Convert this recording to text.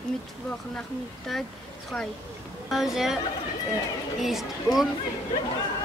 Mittwochnachmittag frei. Pause ist um.